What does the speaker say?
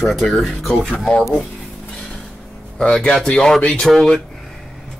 Right there, cultured marble. Got the RV toilet.